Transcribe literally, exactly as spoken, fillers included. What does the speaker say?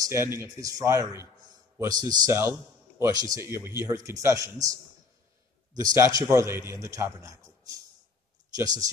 Standing of his friary was his cell, or I should say, he heard confessions, the statue of Our Lady, and the tabernacle. Just as